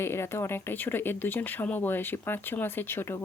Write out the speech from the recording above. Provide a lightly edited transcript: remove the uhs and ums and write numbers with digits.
এরা তো অনেকটাই ছোট, এর দুজন সমবয়সী, 5-6 মাসের ছোট।